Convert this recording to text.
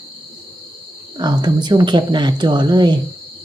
เอาท่านผู้ชมแคปหน้าจอเลย